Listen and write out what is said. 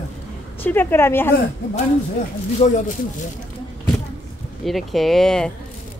700g이 한 네, 많이 드세요. 한 7, 8개 드세요. 이렇게.